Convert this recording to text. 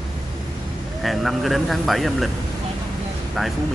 Hàng năm cứ đến tháng 7 âm lịch tại Phú Mỹ.